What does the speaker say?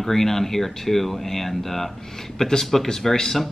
Green on here too, and but this book is very simple.